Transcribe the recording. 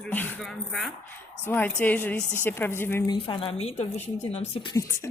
Tylko mam dwa. Słuchajcie, jeżeli jesteście prawdziwymi fanami, to wyślijcie nam soplice.